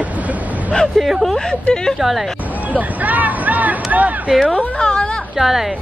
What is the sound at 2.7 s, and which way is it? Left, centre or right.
Speech, right.